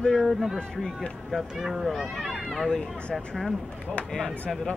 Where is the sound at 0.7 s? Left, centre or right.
Centre.